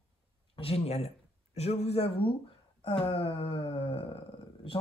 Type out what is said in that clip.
Génial. Je vous avoue,